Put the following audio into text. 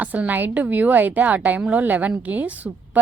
అసలు night view అయితే ఆ టైంలో 11కి సూపర్.